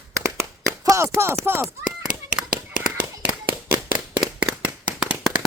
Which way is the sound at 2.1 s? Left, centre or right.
Centre.